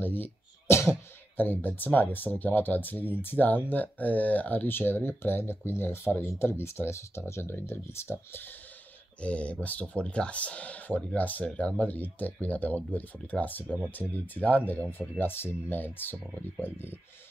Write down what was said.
Di Karim Benzema, che è stato chiamato da Zinedine Zidane a ricevere il premio e quindi a fare l'intervista. Adesso sta facendo l'intervista. E questo fuoriclasse del Real Madrid, e quindi abbiamo due di fuoriclasse, abbiamo Zinedine Zidane che è un fuoriclasse immenso, proprio di quelli.